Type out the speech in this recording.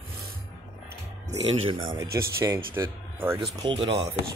The engine mount, I just changed it, or I just pulled it off, as you